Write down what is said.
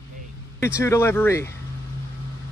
2 delivery.